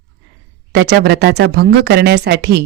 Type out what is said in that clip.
त्याच्या व्रताचा भंग करण्यासाठी.